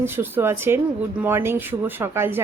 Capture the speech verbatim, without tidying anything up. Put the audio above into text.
সুস্থ আছেন। Good morning, শুভ সকাল।